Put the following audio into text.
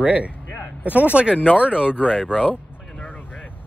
Gray. Yeah. It's almost like a Nardo gray, bro. It's like a Nardo gray.